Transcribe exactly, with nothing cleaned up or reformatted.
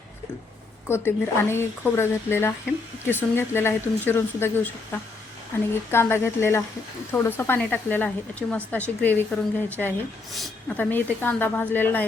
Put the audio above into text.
कोथिंबीर आणि खोबरं घेतलेलं आहे, किसून घेतलेलं आहे, तुम्ही चिरूनसुद्धा घेऊ शकता. आणि एक कांदा घेतलेला आहे, थोडंसं पाणी टाकलेलं आहे. याची मस्त अशी ग्रेव्ही करून घ्यायची आहे. आता मी इथे कांदा भाजलेला नाही.